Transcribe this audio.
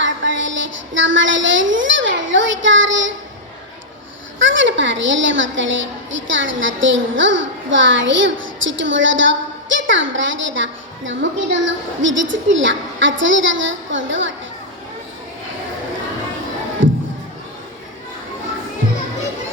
വാഴപ്പഴല്ലേ നമ്മളല്ലേ എന്ന് വെള്ളം ഒഴിക്കാറ്? അങ്ങനെ പറയല്ലേ മക്കളെ. ഈ കാണുന്ന തെങ്ങും വാഴയും ചുറ്റുമുള്ളതൊക്കെ തമ്പ്രാന്റേതാ. നമുക്കിതൊന്നും വിധിച്ചിട്ടില്ല. അച്ഛൻ ഇതങ്ങ് കൊണ്ടുപോട്ടെ.